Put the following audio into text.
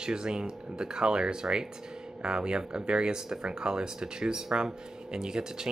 Choosing the colors, right? We have various different colors to choose from, and you get to change.